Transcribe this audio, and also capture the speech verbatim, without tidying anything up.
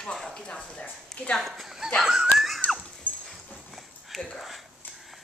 Come on, girl, get down from there. Get down. Down. Good girl.